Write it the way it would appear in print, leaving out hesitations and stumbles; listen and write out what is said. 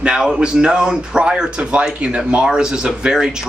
Now, it was known prior to Viking that Mars is a very